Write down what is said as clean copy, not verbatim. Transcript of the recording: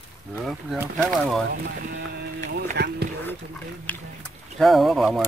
Được, sáng ăn rồi. Sáng ăn rất lòng rồi.